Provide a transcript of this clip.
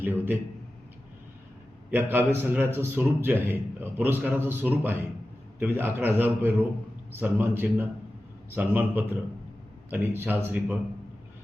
होते. या काव्यसंग्रहाचं स्वरूप जे आहे, पुरस्काराचं स्वरूप आहे, ते म्हणजे 11,000 रुपये रोख, सन्मानचिन्ह, सन्मानपत्र आणि शाल श्रीफळ.